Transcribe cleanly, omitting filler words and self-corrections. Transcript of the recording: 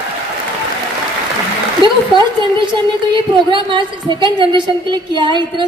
देखो, first generation ने तो ये प्रोग्राम आज सेकंड जनरेशन के लिए किया है, इतना।